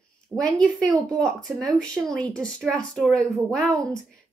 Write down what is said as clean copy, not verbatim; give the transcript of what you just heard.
When you feel blocked emotionally, distressed or overwhelmed,